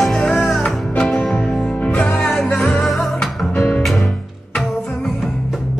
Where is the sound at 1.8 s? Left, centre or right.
Left.